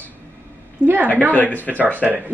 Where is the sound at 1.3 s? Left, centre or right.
Left.